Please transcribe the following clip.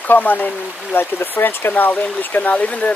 Common in like the French Canal, the English Canal, even the